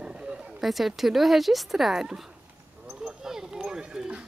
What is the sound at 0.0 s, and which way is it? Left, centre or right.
A woman's voice, centre.